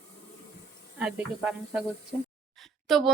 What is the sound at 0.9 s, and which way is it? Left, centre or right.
Speech, centre.